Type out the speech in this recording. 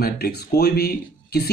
Matrix, कोई भी किसी।